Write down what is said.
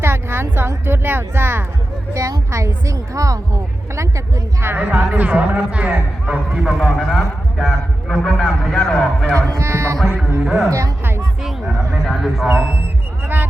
จากฐานสองจุดแล้วจ้า แก๊งไผ่ซิ่งท่อหกกำลังจะขึ้นฐาน ในฐานที่สองนะครับแจ้งบอกพี่บอกน้องนะครับ จากลงน้ำพญาดอกแล้วจะเป็นบั้งไฟคือเด้อ แก๊งไผ่ซิ่ง นะครับในฐานที่สอง แต่ว่า